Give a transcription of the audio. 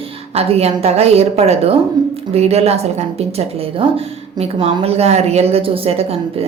అది అంతగా ఏర్పడదు, వీడియోలో అసలు కనిపించట్లేదు. మీకు మామూలుగా రియల్గా చూస్తే అయితే.